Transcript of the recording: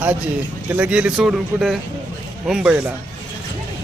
आजी तिला गेली सोडून कुठे? मुंबईला.